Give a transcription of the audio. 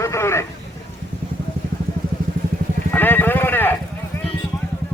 அண்ணே டிரைவரே.